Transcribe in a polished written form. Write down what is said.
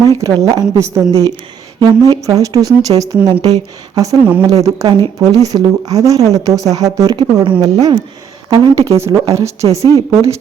అమాయకురాల్లా అనిపిస్తుంది. ఈ అమ్మాయి ప్రాస్టిట్యూషన్ చేస్తుందంటే అసలు నమ్మలేదు. కానీ పోలీసులు ఆధారాలతో సహా దొరికిపోవడం వల్ల అలాంటి కేసులో అరెస్ట్ చేసి పోలీస్